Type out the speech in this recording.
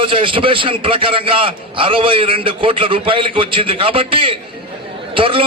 Estimation ప్రకారంగా 62 కోట్ల రూపాయలకి వచ్చింది. కాబట్టి త్వరలో.